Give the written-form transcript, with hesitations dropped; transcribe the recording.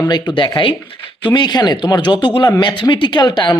আমরা একটু দেখাই। তুমি এখানে তোমার যতগুলা ম্যাথমেটিক্যাল টার্ম।